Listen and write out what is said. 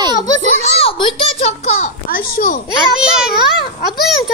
Apa salah? Betul cakap. Asyuk. Eh, apa? Apa yang